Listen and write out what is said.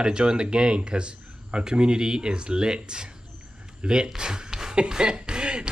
To join the gang because our community is lit. Lit.